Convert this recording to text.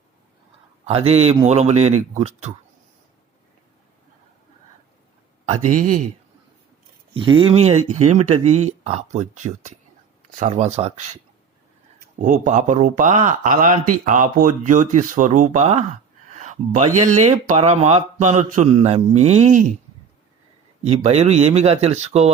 అదే మూలము లేని గుర్తు. అదే ఏమిటది? ఆపోజ్యోతి, సర్వసాక్షి. ఓ పాపరూప, అలాంటి ఆపోజ్యోతి స్వరూప బయలే పరమాత్మనుచు నమ్మి. ఈ బయలు ఏమిగా తెలుసుకోవాలి?